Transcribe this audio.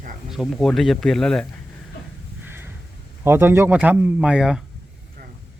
สมควรที่จะเปลี่ยนแล้วแหละ อ๋อต้องยกมาทำใหม่เหรอ ครับ